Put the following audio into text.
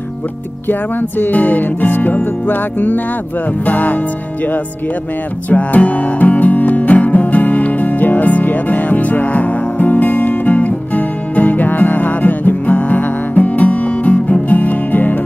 But the guarantee this contract never fights. Just give me a try. Just give me a try. Ain't gonna happen your mind. Get